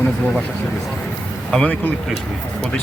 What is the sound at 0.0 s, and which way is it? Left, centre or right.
Speech, centre.